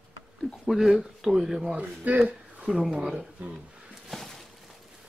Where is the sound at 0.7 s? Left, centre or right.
Centre.